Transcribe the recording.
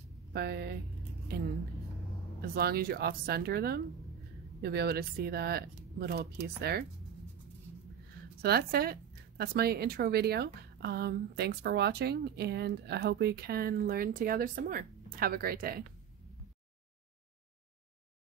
And as long as you off-center them, you'll be able to see that little piece there. So that's it. That's my intro video. Thanks for watching, and I hope we can learn together some more. Have a great day.